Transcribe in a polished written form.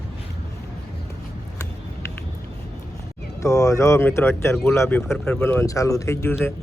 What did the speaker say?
તો જો મિત્રો, અત્યારે ગુલાબી ફરફર બનવાનું ચાલુ થઈ ગયું છે.